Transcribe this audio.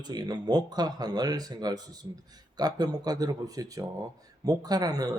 쪽에 있는 모카항을 생각할 수 있습니다. 카페 모카 들어보셨죠? 모카라는